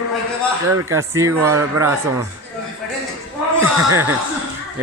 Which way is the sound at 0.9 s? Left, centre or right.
Centre.